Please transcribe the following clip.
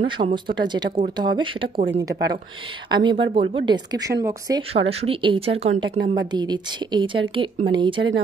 সমস্তটা যেটা করতে হবে সেটা করে নিতে পারো। আমি এবার বলবো, ডেসক্রিপশন বক্সে সরাসরি HR contact number দিয়ে দিচ্ছি। এইচআরকে মানে এইচআরের।